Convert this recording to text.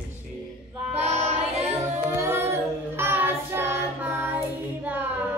ויכולו השמיים.